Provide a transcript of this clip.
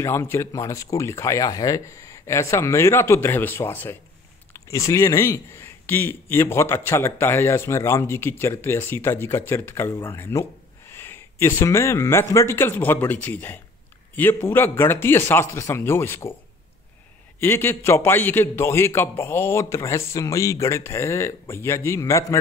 रामचरितमानस को लिखाया है, ऐसा मेरा तो दृढ़ विश्वास है। इसलिए नहीं कि ये बहुत अच्छा लगता है या इसमें राम जी की चरित्र या सीता जी का चरित्र का विवरण है, नो, इसमें मैथमेटिकल्स बहुत बड़ी चीज़ है। ये पूरा गणितीय शास्त्र समझो इसको, एक एक चौपाई, एक एक दोहे का बहुत रहस्यमयी गणित है भैया जी।